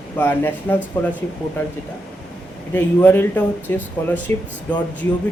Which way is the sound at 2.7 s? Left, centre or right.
Centre.